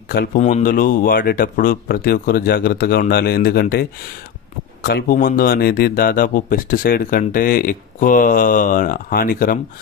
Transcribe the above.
కలుపు మందులు వాడేటప్పుడు ప్రతి ఒక్కరు జాగ్రత్తగా ఉండాలి. ఎందుకంటే కలుపు మందు అనేది దాదాపు పెస్టిసైడ్ కంటే ఎక్కువ హానికరం.